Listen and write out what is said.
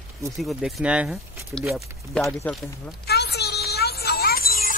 उसी को देखने आए हैं। चलिए आप आगे चलते हैं थोड़ा।